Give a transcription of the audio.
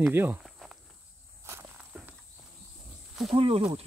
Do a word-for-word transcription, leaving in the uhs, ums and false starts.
일이요. 포크를 여기서 어떻게.